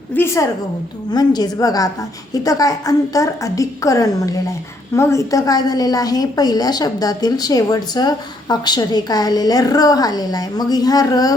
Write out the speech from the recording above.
विसर्ग होतो. म्हणजेच बघा, आता इथं काय अंतर अधिक करण म्हणलेलं आहे. मग इथं काय झालेलं आहे? पहिल्या शब्दातील शेवटचं अक्षर हे काय आलेलं आहे? र आलेलं आहे. मग ह्या र.